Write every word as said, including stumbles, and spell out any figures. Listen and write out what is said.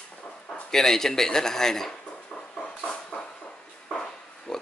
Cây này chân bệ rất là hay này.